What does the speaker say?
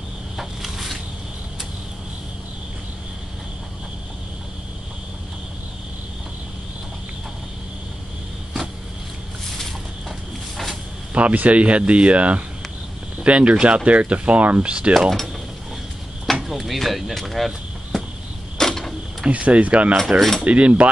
Poppy said he had the fenders out there at the farm still. He told me that he never had. He said he's got them out there. He didn't buy